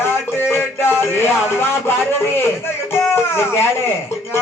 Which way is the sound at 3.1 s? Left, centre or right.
Left.